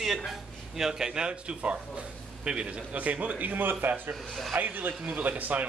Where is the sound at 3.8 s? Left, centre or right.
Right.